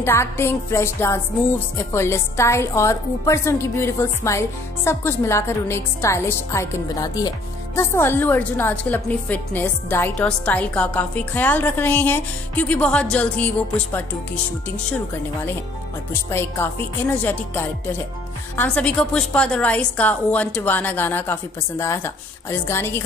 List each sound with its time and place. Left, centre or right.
0.0 s a woman's voice: centre
16.1 s a woman's voice: centre